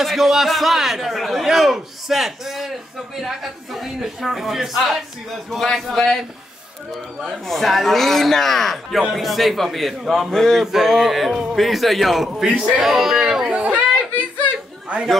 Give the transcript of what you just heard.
Let's go outside. Yo, sex. I got the Selena shirt on. If you're sexy, let's go outside. Black flag. Selena! Yo, be safe up here. I'm here, bro. Be safe, yo. Be safe over here. Be safe, be safe. Yo.